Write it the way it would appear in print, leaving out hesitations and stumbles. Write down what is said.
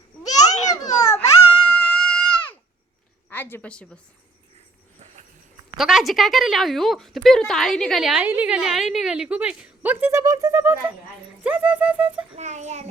आजी पशी बस. तो का आजी काय करायला? अयो, तो पेरू तर आळी निघाली, आळी निघाली, आळी निघाली. खूप आहे. बघ तिचा, बघ तिचा, बघ. जा जा जा जा जा. नाही.